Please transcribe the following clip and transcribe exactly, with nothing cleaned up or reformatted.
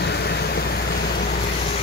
(no speech)